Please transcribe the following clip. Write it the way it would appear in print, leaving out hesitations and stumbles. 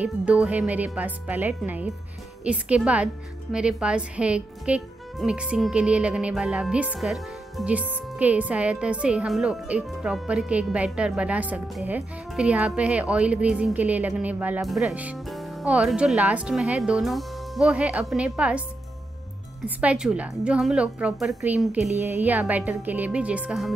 दो है मेरे पास पैलेट नाइफ। इसके बाद मेरे पास है केक मिक्सिंग के लिए लगने वाला विस्कर, जिसके सहायता से हम लोग एक proper cake batter बना सकते हैं। फिर यहाँ पे है ऑयल ग्रीजिंग के लिए लगने वाला ब्रश, और जो लास्ट में है दोनों वो है अपने पास स्पैचुला, जो हम लोग प्रॉपर क्रीम के लिए या बैटर के लिए भी जिसका हम